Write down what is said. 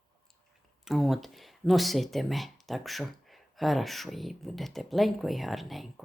От, носитиме. Так що хорошо їй буде, тепленько і гарненько.